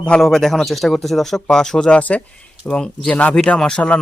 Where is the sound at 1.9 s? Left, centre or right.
Left.